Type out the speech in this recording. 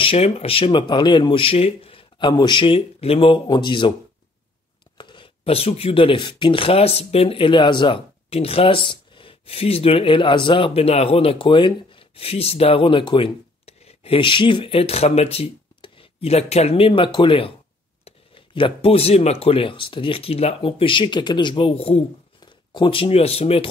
Hachem a parlé El Moshe, à Moshe, les morts en disant. Pasuk Yudalef, Pinchas ben Eleazar, Pinchas, fils de Eleazar ben Aaron à Cohen, fils d'Aaron à Cohen. Heshiv et Hamati, il a calmé ma colère, il a posé ma colère, c'est-à-dire qu'il a empêché qu'Akadosh Baruch Hu continue à se mettre